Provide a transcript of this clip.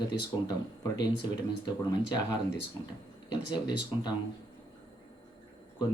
తీసుకుంటాం, ప్రోటీన్స్ విటమిన్స్తో కూడా మంచి ఆహారం తీసుకుంటాం. ఎంతసేపు తీసుకుంటాము? కొన్ని.